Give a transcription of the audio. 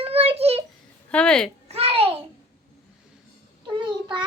বলছি। হবে। খাবে তুমি।